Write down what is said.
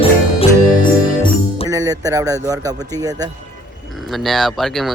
Finally અત્યારે આપણે દ્વારકા પહોંચી ગયા હતા અને આ પાર્કિંગમાં.